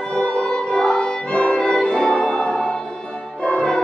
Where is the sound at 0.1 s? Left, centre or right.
Left.